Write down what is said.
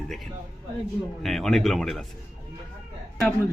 দেখেন, হ্যাঁ, অনেকগুলো মডেল আছে। আপনার।